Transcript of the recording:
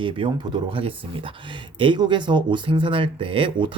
기회비용 보도록 하겠습니다. A국에서 옷 생산할 때 옷